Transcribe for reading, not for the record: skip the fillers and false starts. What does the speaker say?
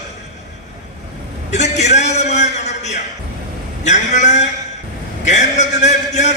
ഇത് കിരാതമായ നടപടിയാണ്. ഞങ്ങള് കേരളത്തിലെ വിദ്യാർത്ഥി.